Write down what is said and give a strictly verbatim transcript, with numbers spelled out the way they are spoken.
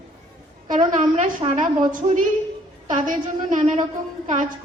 কারণ আমরা সারা বছরই তাদের জন্য নানা রকম কাজ।